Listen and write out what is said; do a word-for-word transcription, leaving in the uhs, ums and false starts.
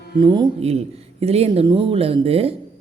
நூ இல். இதுலேயே இந்த நூவில் வந்து.